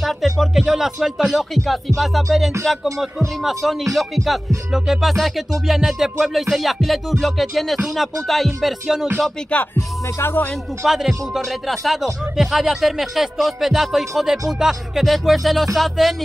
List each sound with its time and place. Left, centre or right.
0.0 s speech: centre
10.2 s speech: left
10.9 s speech: centre